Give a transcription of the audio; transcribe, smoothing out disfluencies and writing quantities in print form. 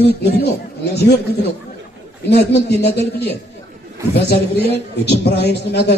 Tiwit nfnu? Inna-as iwiɣ-d nfnu. Inna-as man t? Inna-as 1000 ryal. Ifa-as 1000 ryal, ikcem Brahim s lmagazin.